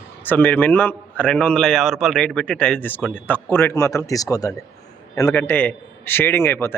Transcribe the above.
So మీరు minimum 250 రూపాయలు rate పెట్టి టైల్స్ తీసుకోండి, తక్కువ రేట్కి మాత్రం తీసుకోవద్దండి, ఎందుకంటే షేడింగ్ అయిపోతాయి.